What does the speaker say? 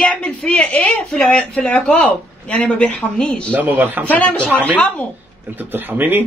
بيعمل فيا إيه في العقاب، يعني ما بيرحمنيش. لا ما برحمش. فأنا مش هرحمه. انت بترحميني؟